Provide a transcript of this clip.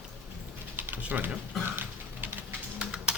잠시만요.